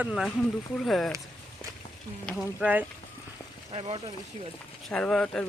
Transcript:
না, এখন দুপুর হয়ে গেছে, এখন প্রায় 12:30 বেশি বাজে। 12:30-র।